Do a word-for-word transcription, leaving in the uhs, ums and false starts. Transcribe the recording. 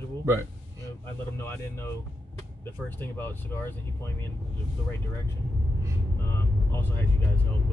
Right. You know, I let him know I didn't know the first thing about cigars, and he pointed me in the, the right direction. Um, also had you guys help.